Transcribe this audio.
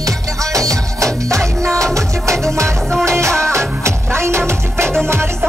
ना मुझ पे तुम्हार सोने, ना मुझ पे तुम्हार।